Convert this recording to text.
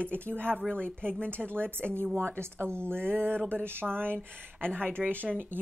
If you have really pigmented lips and you want just a little bit of shine and hydration, you